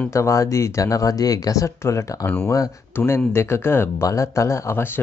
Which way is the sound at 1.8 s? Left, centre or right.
Left.